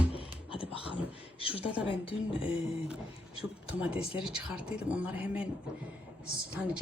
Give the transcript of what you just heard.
Hadi bakalım. Şurada da ben dün şu domatesleri çıkarttıydım. Onları hemen hani.